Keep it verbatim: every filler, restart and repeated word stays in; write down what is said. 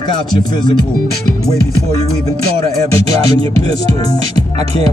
Out your physical. Way before you even thought of ever grabbing your pistol. I can't.